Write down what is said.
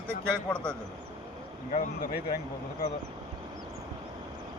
ಅಂತ ಕೇಳಿಕೊಡ್ತಾ ಇದ್ದೀವಿ. ಹಿಂಗಾದ್ರೆ ಮುಂದೆ ರೈತರು ಹೆಂಗೆ ಬದುಕೋದು?